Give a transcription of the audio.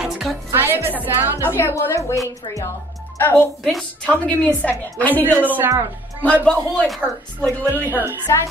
I have a sound. Okay, well, they're waiting for you all. Oh. Well, bitch, tell them to give me a second. I need a little sound. My butthole, like, hurts. Like, literally hurts.